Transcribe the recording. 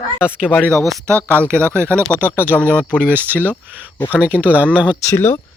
আজকে বাড়ির অবস্থা। কালকে দেখো এখানে কত একটা জমজমাট পরিবেশ ছিল, ওখানে কিন্তু রান্না হচ্ছিল।